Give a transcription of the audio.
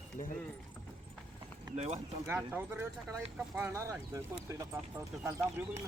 लय वाहन चालतंय. घाटावर तर ह्यो छकडा इतका पळणार आहे. लय पळतोय का आता काल डांबरी बघितलं.